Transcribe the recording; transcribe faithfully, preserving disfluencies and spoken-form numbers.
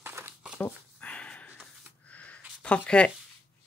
Oh. Pocket.